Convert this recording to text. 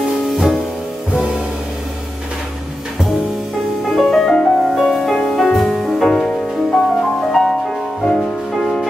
(no speech)